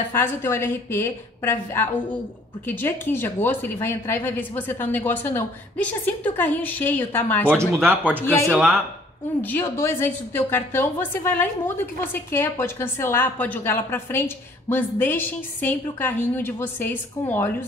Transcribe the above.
Faz o teu LRP porque dia 15 de agosto ele vai entrar e vai ver se você tá no negócio ou não. Deixa sempre teu carrinho cheio, tá, Márcia? Pode mudar, pode cancelar. Aí, um dia ou dois antes do teu cartão, você vai lá e muda o que você quer. Pode cancelar, pode jogar lá pra frente, mas deixem sempre o carrinho de vocês com olhos.